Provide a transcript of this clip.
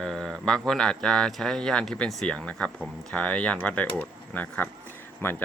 บางคนอาจจะใช้ย่านที่เป็นเสียงนะครับ ผมใช้ย่านวัดไดโอดนะครับ มันจะ